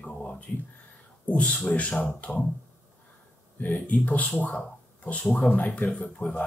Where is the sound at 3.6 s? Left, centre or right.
Left.